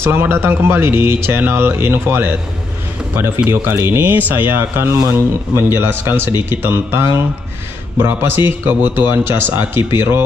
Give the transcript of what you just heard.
Selamat datang kembali di channel Infoalet. Pada video kali ini saya akan menjelaskan sedikit tentang berapa sih kebutuhan cas aki Piro.